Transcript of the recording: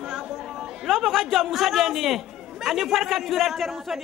Lɔbɔ ka jɔnmuso de ye nin ye ani Farika Ture terimuso de.